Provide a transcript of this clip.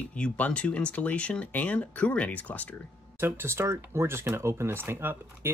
Ubuntu installation and Kubernetes cluster. So to start, we're just going to open this thing up.